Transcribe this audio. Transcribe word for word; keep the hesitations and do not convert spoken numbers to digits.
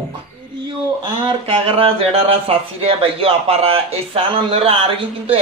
প্রিয় আর কাকারা জেডারা চাষিরা বাইয় আপারা এই চান আপনারা আর কিন্তু।